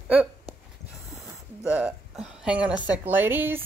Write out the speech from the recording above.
Oh, hang on a sec, ladies.